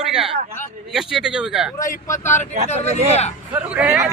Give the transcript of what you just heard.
ಎಷ್ಟು ಸೀಟ್ ಈಗ? 126 ಟಿಕೆಟ್.